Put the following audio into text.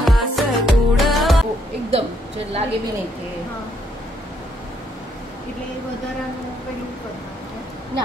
એકદમ જે લાગે બી નહીં કે. હા, એટલે એ વધારાનું પેલું કરવાનું છે. ના.